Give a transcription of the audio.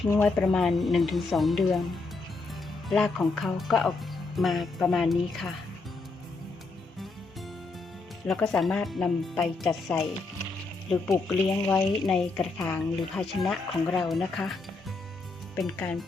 ทิ้งไว้ประมาณ 1-2 เดือน รากของเขาก็ออกมาประมาณนี้ค่ะ เราก็สามารถนำไปจัดใส่ หรือปลูกเลี้ยงไว้ในกระถางหรือภาชนะของเรานะคะ เป็นการ